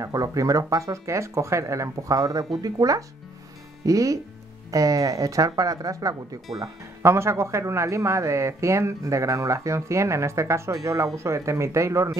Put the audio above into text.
Con los primeros pasos, que es coger el empujador de cutículas y echar para atrás la cutícula. Vamos a coger una lima de 100, de granulación 100, en este caso yo la uso de Temmy Taylor.